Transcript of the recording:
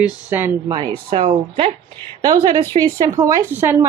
Send money. So those are the three simple ways to send money.